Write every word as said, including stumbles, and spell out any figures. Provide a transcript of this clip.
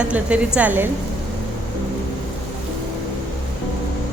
घातलं तरी चालेल.